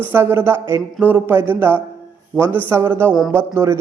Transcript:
1800 ರೂಪಾಯಿದಿಂದ 1900 ಇದೆ.